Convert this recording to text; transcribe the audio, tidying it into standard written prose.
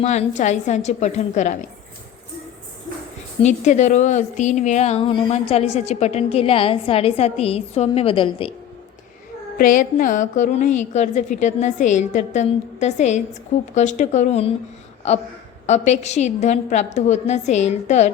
हनुमान चालिसाचे पठण करावे. नित्य दररोज 3 वेळा हनुमान चालिसाचे पठण केल्यास साडेसाती सौम्य बदलते. प्रयत्न करूनही कर्ज फिटत नसेल तर तसेच खूप कष्ट करून अपेक्षित धन प्राप्त होत नसेल तर.